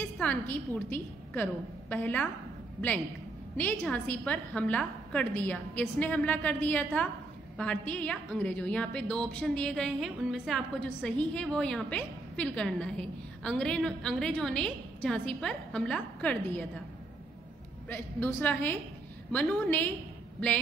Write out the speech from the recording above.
स्थान की पूर्ति करो। पहला, ब्लैंक ने झांसी पर हमला कर दिया। किसने हमला कर दिया था? भारतीय या अंग्रेजों? यहाँ पे दो ऑप्शन दिए गए हैं, उनमें से आपको जो सही है वो यहाँ पे फिल करना है। अंग्रेजों ने झांसी पर हमला कर दिया था। दूसरा है, मनु ने ब्लैंक।